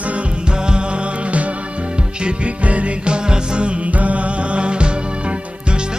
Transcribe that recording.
Kirpiklerin karasında. Döşte.